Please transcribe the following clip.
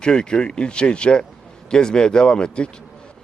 Köy köy, ilçe ilçe gezmeye devam ettik.